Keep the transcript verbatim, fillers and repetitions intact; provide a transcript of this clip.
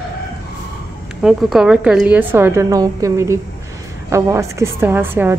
मुँह को कवर कर लिया, सो I don't know कि मेरी आवाज़ किस तरह से आ।